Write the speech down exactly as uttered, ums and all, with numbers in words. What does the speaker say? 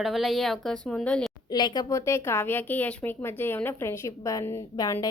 గొడవలు అయ్యే అవకాశం ఉందో, లేకపోతే కావ్యకి యష్మికి మధ్య ఏమైనా ఫ్రెండ్షిప్ బాండ్.